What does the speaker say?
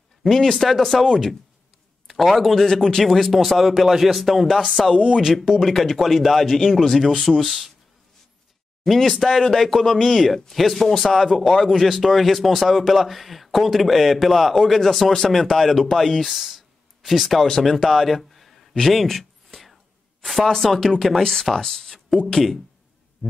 Ministério da Saúde, órgão executivo responsável pela gestão da saúde pública de qualidade, inclusive o SUS. Ministério da Economia, responsável, órgão gestor responsável pela organização orçamentária do país, fiscal orçamentária. Gente, façam aquilo que é mais fácil. O quê?